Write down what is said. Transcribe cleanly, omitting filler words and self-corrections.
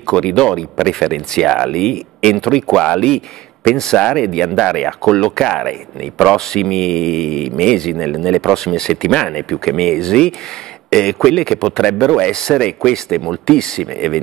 Corridori preferenziali entro i quali pensare di andare a collocare nei prossimi mesi, nelle prossime settimane più che mesi, quelle che potrebbero essere queste moltissime